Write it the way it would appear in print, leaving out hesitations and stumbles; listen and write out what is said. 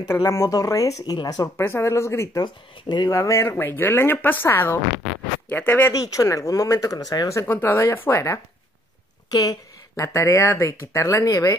Entre la modorrez y la sorpresa de los gritos, le digo, a ver, güey, yo el año pasado ya te había dicho en algún momento que nos habíamos encontrado allá afuera que la tarea de quitar la nieve